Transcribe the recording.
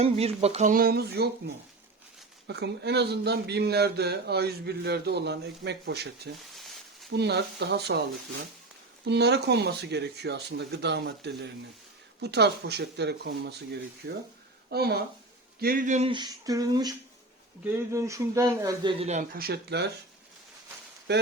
Bir bakanlığımız yok mu? Bakın en azından BİM'lerde, A101'lerde olan ekmek poşeti. Bunlar daha sağlıklı. Bunlara konması gerekiyor aslında gıda maddelerinin. Bu tarz poşetlere konması gerekiyor. Ama geri dönüştürülmüş, geri dönüşümden elde edilen poşetler.